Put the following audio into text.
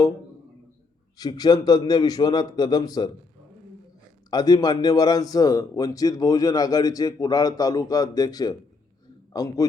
शिक्षणतज्ज्ञ विश्वनाथ कदम सर आदी मान्यवरांसह वंचित बहुजन आघाडीचे कुडाळ तालुका अध्यक्ष अंकुश.